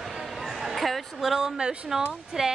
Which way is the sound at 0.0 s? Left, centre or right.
Centre.